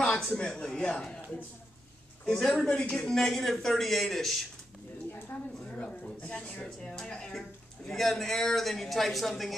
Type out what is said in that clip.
Approximately, yeah. Is everybody getting negative 38-ish? I got an error too. I got error. If you got an error, then you type something.